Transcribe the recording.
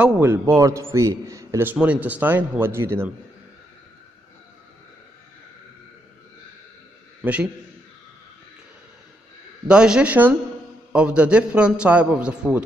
أول part في ال small intestine هو ال duodenum. ماشي. Digestion of the different type of the food.